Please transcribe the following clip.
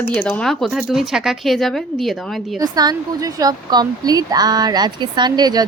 দিয়ে দাও মা, কোথায় তুমি ছ্যাঁকা খেয়ে যাবে, দিয়ে দাও আমায়, দিয়ে দাও। স্নান পুজো সব কমপ্লিট। আর আজকে সানডে, যার